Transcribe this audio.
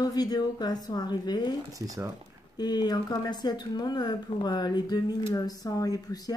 Nos vidéos quand elles sont arrivées. C'est ça. Et encore merci à tout le monde pour les 2100 et des poussières.